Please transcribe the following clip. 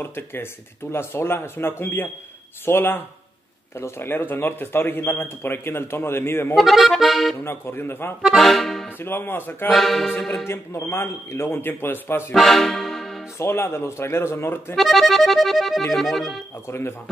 Que se titula Sola, es una cumbia sola de los Traileros del Norte. Está originalmente por aquí en el tono de mi bemol, en un acordeón de fa. Así lo vamos a sacar, como siempre, en tiempo normal y luego en tiempo de espacio. Sola de los Traileros del Norte, mi bemol, acordeón de fa.